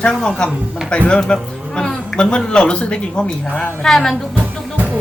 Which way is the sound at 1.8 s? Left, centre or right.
Centre.